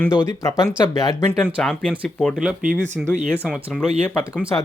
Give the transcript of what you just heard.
ఎనిమిదవది, ప్రపంచ badminton championship పోటీలో పివి సింధు ఏ సంవత్సరంలో ఏ పతకం సాధించింది?